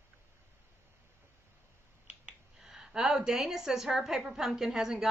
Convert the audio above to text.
Oh, Dana says her paper pumpkin hasn't got